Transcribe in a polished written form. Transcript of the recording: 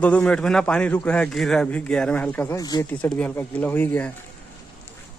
2-2 minute में ना पानी रुक रहा है, गिर रहा है, भीग गया है मैं हल्का सा। ये टी शर्ट भी हल्का गीला हो ही गया है।